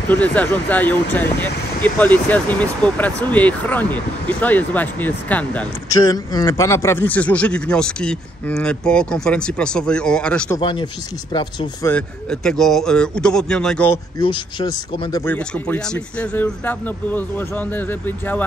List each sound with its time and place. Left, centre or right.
0.1 s speech: centre
10.6 s speech: left
11.9 s speech: centre
14.1 s speech: centre